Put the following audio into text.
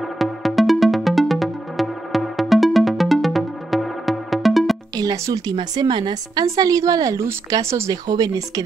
En las últimas semanas han salido a la luz casos de jóvenes que